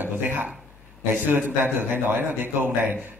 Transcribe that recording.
Có giới hạn. Ngày xưa chúng ta thường hay nói là cái câu này.